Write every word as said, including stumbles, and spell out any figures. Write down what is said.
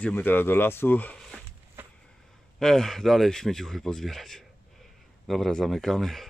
Idziemy teraz do lasu. Ech, dalej śmieciuchy pozbierać. Dobra, zamykamy.